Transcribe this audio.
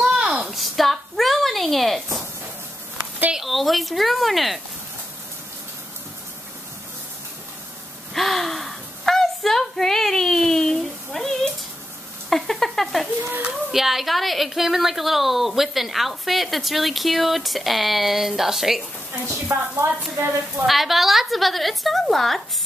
Alone. Stop ruining it. They always ruin it. Oh, so pretty. Wait. Yeah, I got it. It came in like a little, with an outfit that's really cute, and I'll show you. And she bought lots of other clothes. I bought lots of other, it's not lots.